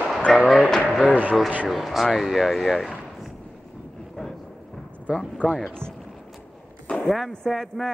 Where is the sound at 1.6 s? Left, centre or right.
Centre.